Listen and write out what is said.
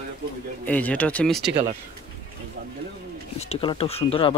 এই যে এটা হচ্ছে মিষ্টি কালার, মিষ্টি কালারটাও সুন্দর। আবার।